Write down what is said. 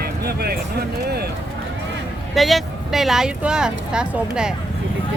เมื่อไปก็นอนเด้อ แต่ยังได้หลายอยู่ตัวสะสมได้